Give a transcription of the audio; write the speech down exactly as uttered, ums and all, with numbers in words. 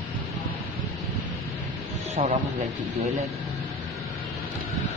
Sau đó mình lấy chỉ dưới lên.